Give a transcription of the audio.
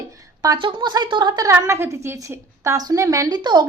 পাচক মশাই তোর হাতে রান্না খেতে চেয়েছে। তা শুনে ম্যান্ডি তো।